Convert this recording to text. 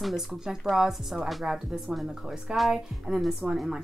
Some of the scoop neck bras, so I grabbed this one in the color Sky and then this one in like